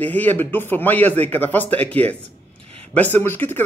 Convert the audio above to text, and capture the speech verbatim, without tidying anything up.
هي بتدوب في المية زي كتافاست اكياس. بس مشكلة.